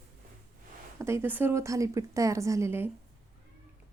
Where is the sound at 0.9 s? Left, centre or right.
Centre.